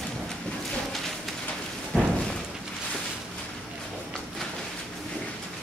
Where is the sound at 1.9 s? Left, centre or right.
Centre.